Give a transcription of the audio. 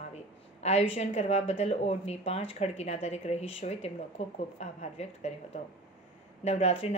આવી. આયોજન કરવા બદલ ઓડની પાંચ ખડકીના દરેક રહીશોએ તેમનો ખૂબ ખૂબ આભાર વ્યક્ત કર્યો હતો. નવરાત્રિના.